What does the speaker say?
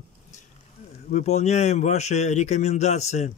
Выполняем ваши рекомендации.